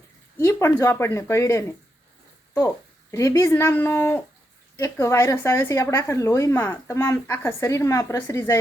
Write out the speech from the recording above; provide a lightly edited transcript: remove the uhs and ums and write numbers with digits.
એ પણ જો આપણને કરડે ને તો રેબીઝ નામનો એક વાયરસ આવે છે, એ આપણા આખા લોહીમાં, તમામ આખા શરીરમાં પ્રસરી જાય.